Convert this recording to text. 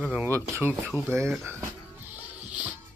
Doesn't look too bad.